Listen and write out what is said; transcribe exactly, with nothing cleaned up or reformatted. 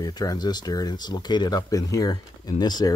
Transistor, and it's located up in here in this area.